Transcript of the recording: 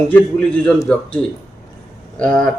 ৰঞ্জিত বুলি যিজন ব্যক্তি।